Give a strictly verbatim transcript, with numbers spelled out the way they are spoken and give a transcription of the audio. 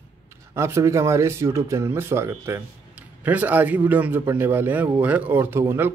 आप सभी का हमारे इस यूट्यूब चैनल में स्वागत है। फ्रेंड्स, आज की वीडियो हम जो पढ़ने वाले हैं वो है ऑर्थोगोनल।